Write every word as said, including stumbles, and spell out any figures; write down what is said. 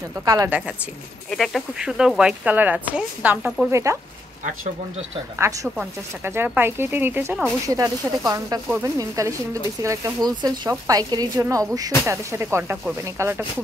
তো কালার দেখাচ্ছি। এটা একটা খুব সুন্দর হোয়াইট কালার আছে, দামটা পড়বে এটা আটশো পঞ্চাশ টাকা। আটশো পঞ্চাশ টাকা। যারা পাইকারিতে নিতে চান অবশ্যই তাদের সাথে কন্ট্যাক্ট করবেন। মিম কালেকশন কিন্তু বেসিক্যালি একটা হোলসেল শপ, পাইকারির জন্য অবশ্যই তাদের সাথে কন্ট্যাক্ট করবেন। এই কালারটা খুব।